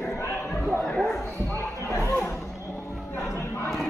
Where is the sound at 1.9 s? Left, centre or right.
Left.